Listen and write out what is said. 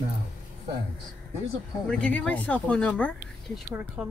Now, thanks. There's a I'm going to give you my cell phone number in case you want to call me.